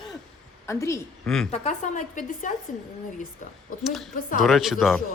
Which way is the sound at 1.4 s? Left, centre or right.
Left.